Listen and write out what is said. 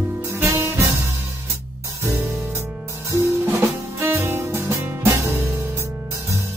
(no speech)